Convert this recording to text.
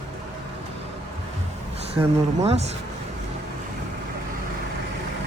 Все нормас.